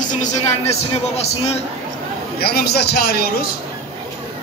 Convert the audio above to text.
Kızımızın annesini babasını yanımıza çağırıyoruz.